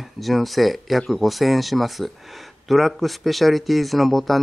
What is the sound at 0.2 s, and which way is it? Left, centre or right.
A man's voice, centre.